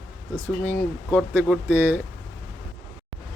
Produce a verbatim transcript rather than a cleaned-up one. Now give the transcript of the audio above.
তো সুইমিং করতে করতে।